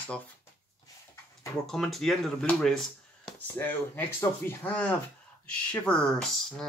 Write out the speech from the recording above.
Stuff. We're coming to the end of the Blu-rays. So next up we have Shivers.